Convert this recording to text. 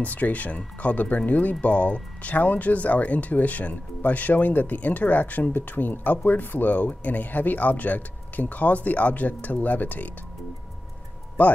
Demonstration, called the Bernoulli ball, challenges our intuition by showing that the interaction between upward flow and a heavy object can cause the object to levitate. But